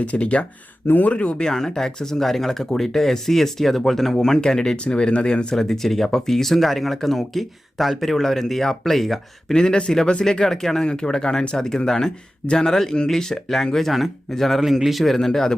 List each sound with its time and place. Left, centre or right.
0.0 s speech: left
1.5 s speech: centre
5.5 s speech: centre
9.5 s speech: centre
10.8 s speech: centre
14.6 s speech: centre